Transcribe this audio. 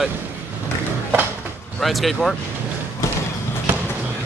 Ride skate park.